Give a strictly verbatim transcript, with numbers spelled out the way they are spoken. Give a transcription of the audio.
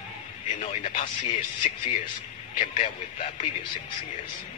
You know, in the past years, six years, compared with the previous six years.